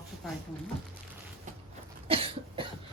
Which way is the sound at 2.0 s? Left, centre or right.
Centre.